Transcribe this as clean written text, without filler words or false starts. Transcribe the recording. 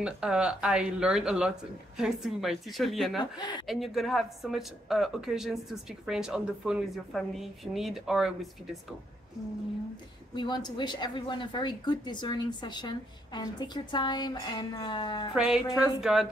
I learned a lot thanks to my teacher Liana. And you're gonna have so much occasions to speak French on the phone with your family if you need, or with Fidesco. We want to wish everyone a very good discerning session, and take your time and pray, trust God.